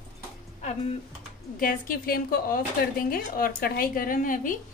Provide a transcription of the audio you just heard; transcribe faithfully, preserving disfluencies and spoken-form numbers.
अब गैस की फ्लेम को ऑफ कर देंगे और कढ़ाई गरम है अभी।